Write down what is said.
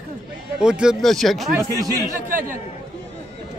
وانت المشاكل. ما كيجيش.